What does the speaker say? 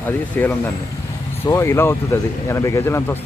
అది సేల్ ఉందండి. సో ఇలా అవుతుంది అది. 80 గజాలు ఎంత వస్తుంది?